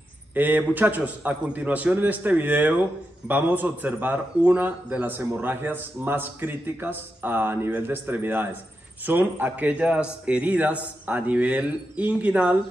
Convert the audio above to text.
Muchachos, a continuación en este video vamos a observar una de las hemorragias más críticas a nivel de extremidades. Son aquellas heridas a nivel inguinal.